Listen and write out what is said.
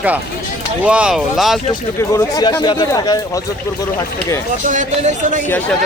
Wow, লাল টুকটুকে গরু 86,000 টাকায় হযরতপুর গরু হাট থেকে 86,000।